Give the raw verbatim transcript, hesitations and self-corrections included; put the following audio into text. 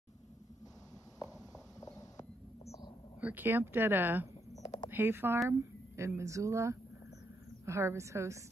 We're camped at a hay farm in Missoula. The Harvest Host.